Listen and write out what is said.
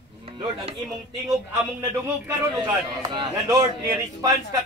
Lord, ang imong tingog among nadungog karon, O God. Nga Lord, ni response ka.